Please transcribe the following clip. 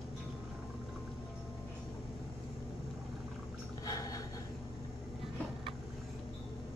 (no speech)